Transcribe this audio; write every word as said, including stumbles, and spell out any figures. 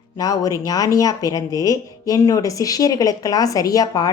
நான் ஒரு ஞானியாக பிறந்து என்னோட சிஷ்யர்களுக்கெல்லாம் சரியாக பாடம்.